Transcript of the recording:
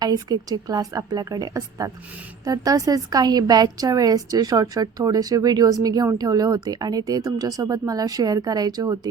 Ice केकचे class आपल्याकडे असतात. तर तसेच काही बॅचच्या वेळेसचे शॉर्ट शॉर्ट थोडेसे व्हिडिओज मी घेऊन ठेवले होते आणि ते तुमच्यासोबत मला शेअर करायचे होते.